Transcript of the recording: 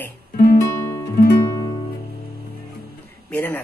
Beda nggak?